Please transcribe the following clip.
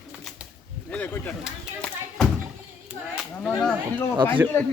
না না, ঠিক আছে।